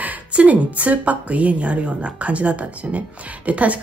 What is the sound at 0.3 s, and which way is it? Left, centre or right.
A woman's voice, right.